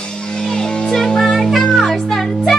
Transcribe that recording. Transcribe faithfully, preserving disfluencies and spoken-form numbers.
Took my car, started.